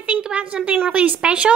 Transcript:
Think about something really special.